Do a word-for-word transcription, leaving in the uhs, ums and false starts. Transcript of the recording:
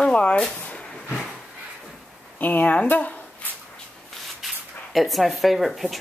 Life. And it's my favorite picture.